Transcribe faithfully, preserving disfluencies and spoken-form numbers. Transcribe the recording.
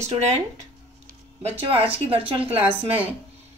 Student, बच्चों, आज की वर्चुअल क्लास में।